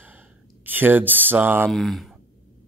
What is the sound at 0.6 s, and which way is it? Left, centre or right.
Speech, right.